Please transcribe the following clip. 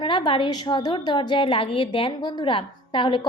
আপনারা বাড়ির সদর দরজায় লাগিয়ে দেন বন্ধুরা, তাহলে